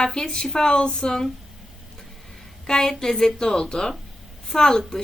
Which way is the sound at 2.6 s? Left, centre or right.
Centre.